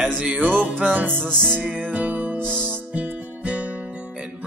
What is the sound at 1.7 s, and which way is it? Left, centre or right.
Music, right.